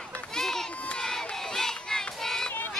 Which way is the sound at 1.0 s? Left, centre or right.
Centre.